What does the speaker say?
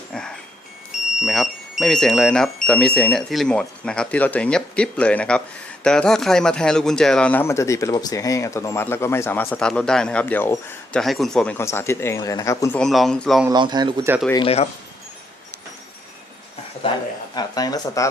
เห็นไหมครับไม่มีเสียงเลยนะครับแต่มีเสียงเนี่ยที่รีโมทนะครับที่เราจะเงียบกริบเลยนะครับ แต่ถ้าใครมาแทงรูกุญแจเรานะครับมันจะดีดเป็นระบบเสียงให้อัตโนมัติ แล้วก็ไม่สามารถสตาร์ทรถได้นะครับ เดี๋ยวจะให้คุณโฟมเป็นคนสาธิตเองเลยนะครับ คุณโฟมลองแทงรูกุญแจตัวเองเลยครับ สตาร์ทเลยครับ แทงแล้วสตาร์ท